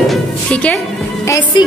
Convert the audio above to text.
ठीक है, ऐसी।